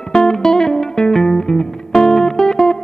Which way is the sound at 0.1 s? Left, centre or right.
Centre.